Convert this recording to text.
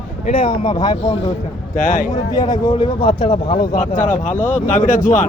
এটা আমার ভাই পছন্দ হচ্ছে। তাই? মুরব্বি একটা গরু নেবে, বাচ্চাটা ভালো জাতের। বাচ্চারা ভালো, গাভীটা জোয়ান।